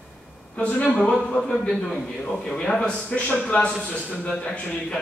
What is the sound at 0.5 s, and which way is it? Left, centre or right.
Speech, left.